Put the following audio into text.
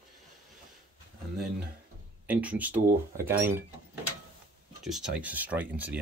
And then entrance door again just takes us straight into the